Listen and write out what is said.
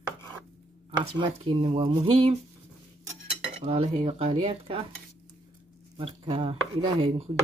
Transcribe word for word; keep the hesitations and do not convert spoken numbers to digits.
Caafimaadkiina waa muhiim, walaalahayga qaaliyaadka ah. Marka Ilaahay idinku.